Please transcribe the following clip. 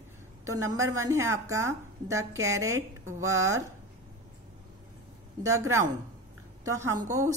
तो नंबर 1 है आपका the caret were the ground. तो हमको